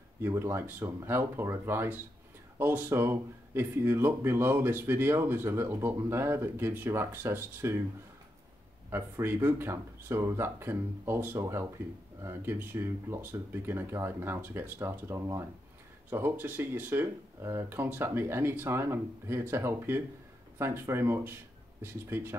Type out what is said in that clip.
you would like some help or advice. Also, if you look below this video, there's a little button there that gives you access to a free bootcamp, so that can also help you. Gives you lots of beginner guide on how to get started online. So I hope to see you soon. Contact me anytime. I'm here to help you. Thanks very much. This is Pete Chapman.